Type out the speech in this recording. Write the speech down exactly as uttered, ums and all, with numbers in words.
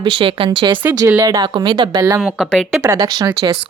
అభిషేకం చేసి జిల్లేడాకు మీద బెల్లం ముక్క పెట్టి ప్రదక్షిణలు చేసుకో.